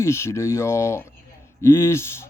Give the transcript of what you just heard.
싫어요. 이.